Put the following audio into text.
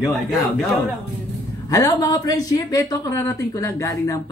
Go, ikaw, go. Hello mga friendship, ito kararating ko lang galing ng